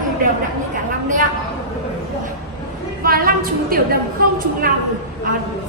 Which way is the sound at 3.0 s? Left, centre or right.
Right.